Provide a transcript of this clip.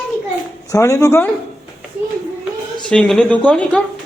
શાની દુકાન? સિંગની દુકાન ઈ?